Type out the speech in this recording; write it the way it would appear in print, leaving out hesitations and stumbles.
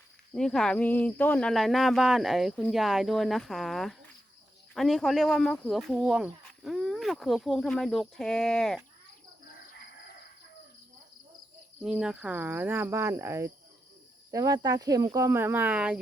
นี่ค่ะ มีต้นอะไรหน้าบ้านไอ้คุณยายด้วยนะคะ อันนี้เขาเรียกว่ามะเขือพวง มะเขือพวงทำไมดกแท้ นี่นะคะ หน้าบ้านไอ้ แต่ว่าตาเข็มก็มา